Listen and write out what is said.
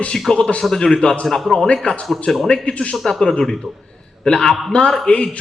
শিক্ষকতার সাথে জড়িত আছেন, আপনারা অনেক কাজ করছেন, অনেক কিছুর সাথে আপনারা জড়িত। তাহলে আপনার এই